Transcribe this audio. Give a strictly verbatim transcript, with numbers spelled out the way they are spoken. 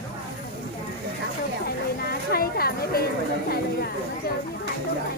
โชคชัยเลยนะ ใช่ค่ะไม่เป็นโชคชัยเลยค่ะเจอพี่ไทยโชคชัย.